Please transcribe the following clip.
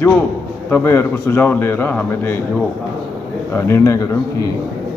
त्यो तपाईँहरूको सुझाव लिएर हामीले यो निर्णय गऱ्यौँ कि।